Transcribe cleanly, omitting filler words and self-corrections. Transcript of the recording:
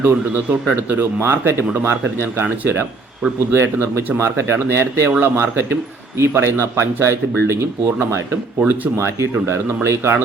കണ്ടുകൊണ്ടിരുന്നത്. തൊട്ടടുത്തൊരു മാർക്കറ്റുമുണ്ട്. മാർക്കറ്റ് ഞാൻ കാണിച്ചു തരാം. ഇപ്പോൾ പുതുതായിട്ട് നിർമ്മിച്ച മാർക്കറ്റാണ്. നേരത്തെയുള്ള മാർക്കറ്റും ഈ പറയുന്ന പഞ്ചായത്ത് ബിൽഡിങ്ങും പൂർണ്ണമായിട്ടും പൊളിച്ചു മാറ്റിയിട്ടുണ്ടായിരുന്നു. നമ്മൾ ഈ കാണുന്ന